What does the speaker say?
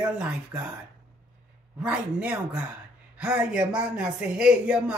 Life, God. Right now, God. Say, hey,